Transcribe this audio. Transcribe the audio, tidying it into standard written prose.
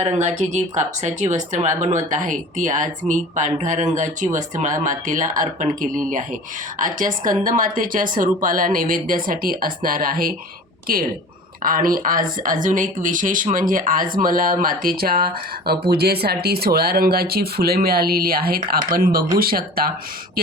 रंगाची जी कापसाची वस्त्रमाळा बनवत आहे ती आज मी पांढऱ्या रंगाची वस्त्रमाळा मातेला अर्पण केलेली आहे. आजच्या स्कंदमातेच्या स्वरूपाला नैवेद्यासाठी असणार आहे केळ. आणि आज अजून एक विशेष म्हणजे आज मला मातेच्या पूजेसाठी 16 रंगाची फुलं मिळालेली आहेत. आपण बघू शकता की.